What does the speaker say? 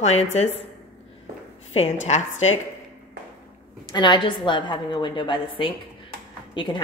Appliances, fantastic. And I just love having a window by the sink. You can